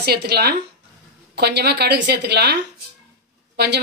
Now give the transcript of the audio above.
சேர்த்துக்கலாம். கொஞ்சமாக கடுகு சேர்த்துக்கலாம். கொஞ்சம்.